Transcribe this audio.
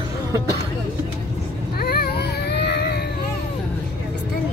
استني.